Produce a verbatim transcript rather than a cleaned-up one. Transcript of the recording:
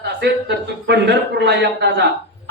असेल तर तू पंढरपूरला एकदा जा.